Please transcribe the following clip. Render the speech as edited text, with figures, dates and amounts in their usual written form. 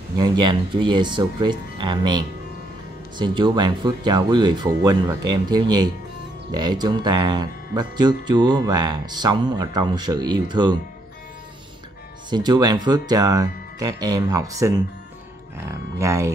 Nhân danh Chúa Giêsu Christ. Amen. Xin Chúa ban phước cho quý vị phụ huynh và các em thiếu nhi để chúng ta bắt chước Chúa và sống ở trong sự yêu thương. Xin Chúa ban phước cho các em học sinh ngày.